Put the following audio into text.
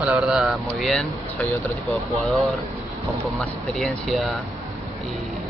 La verdad, muy bien, soy otro tipo de jugador, con más experiencia y